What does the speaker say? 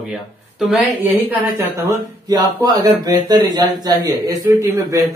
गया। तो मैं यही कहना चाहता हूं कि आपको अगर बेहतर रिजल्ट चाहिए, एसवीटी में बेहतर।